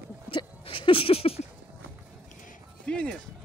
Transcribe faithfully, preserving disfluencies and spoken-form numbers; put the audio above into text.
Финиш!